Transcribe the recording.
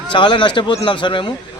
చాలా నష్టపోతున్నాం సార్ మేము.